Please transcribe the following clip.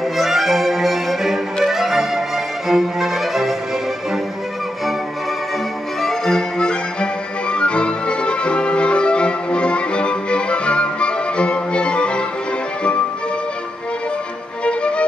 (no speech)